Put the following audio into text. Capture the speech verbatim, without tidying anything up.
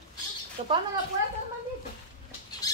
Topame la puerta, hermanito.